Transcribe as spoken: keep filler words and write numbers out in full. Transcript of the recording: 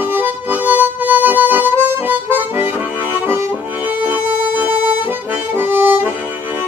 (no speech)